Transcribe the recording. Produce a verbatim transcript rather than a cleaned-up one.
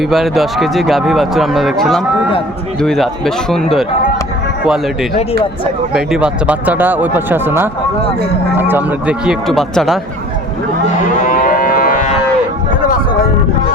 দুইবারে দশ কেজি গাভী বাছুর আমরা দেখছিলাম, দুই দাঁত, বেশ সুন্দর কোয়ালিটির বেটি বাচ্চা। বাচ্চাটা ওই পাশে আছে না? আচ্ছা, আমরা দেখি একটু বাচ্চাটা।